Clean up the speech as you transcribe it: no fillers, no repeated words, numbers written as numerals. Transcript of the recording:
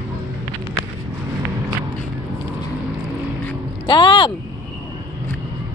Come!